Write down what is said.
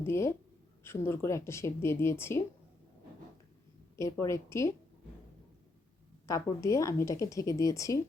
দিয়ে সুন্দর করে একটা শেপ দিয়ে দিয়েছি। এরপর একটি কাপড় দিয়ে আমি এটাকে ঢেকে দিয়েছি।